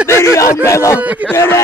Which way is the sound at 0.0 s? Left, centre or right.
Left.